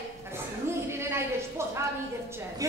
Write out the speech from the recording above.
Tak si nikdy nenajdeš pořádný děvče.